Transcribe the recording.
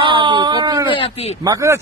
Complimenti. Ma cosa